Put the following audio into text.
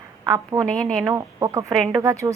అప్పుని నేను ఒక ఫ్రెండుగా.